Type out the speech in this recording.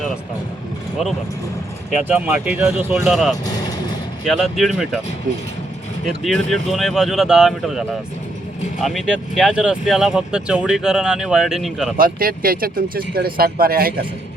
रस्ता होता, बरोबर. त्याचा मातीचा जो शोल्डर राहतो त्याला 1.5 मीटर, ते दीड दीड दोन्ही बाजूला 10 मीटर झाला रस्ता. आम्ही ते त्याच रस्त्याला फक्त चौडीकरण आणि वायडनिंग करत. पण ते त्याच्या तुमच्याकडे 7/12 आहे का सर?